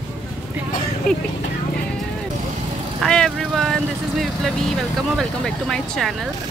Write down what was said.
Hi everyone, this is me Viplavi. Welcome or welcome back to my channel.